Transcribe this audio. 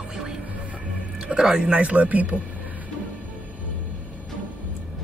Look at all these nice little people.